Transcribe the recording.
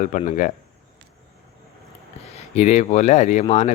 பண்ணுங்கள். இதே போல் அதிகமான.